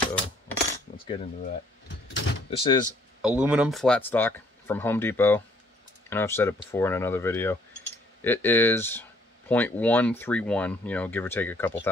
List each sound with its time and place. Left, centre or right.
1.0 s speech: left
3.2 s speech: centre